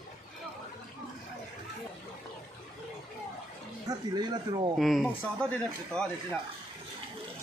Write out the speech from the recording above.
Khati lei la tiro. Mang sa da de na ta de tina.